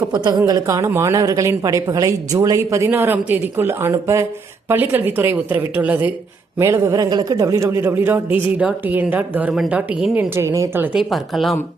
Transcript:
புத்தகங்களுக்கான மாணவர்களின் படைப்புகளை ஜூலை 16ஆம் தேதிக்குள் அனுப்ப பள்ளிக்கல்வித்துறை உத்தரவிட்டுள்ளது. மேலும் விவரங்களுக்கு www.dg.tn.government.in என்ற இணையதளத்தை பார்க்கலாம்.